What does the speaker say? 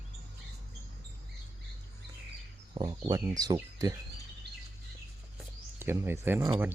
ออกวันศุกร์เด้ เขียนไว้ใส่เนาะวัน